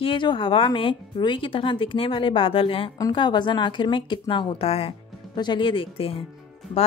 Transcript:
ये जो हवा में रुई की तरह दिखने वाले बादल हैं उनका वज़न आखिर में कितना होता है, तो चलिए देखते हैं।